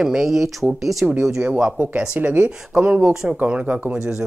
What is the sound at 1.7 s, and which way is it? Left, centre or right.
Speech, right.